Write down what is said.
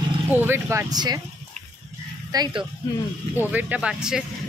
Covid বাড়ছে, তাই তো? কোভিডটা বাড়ছে।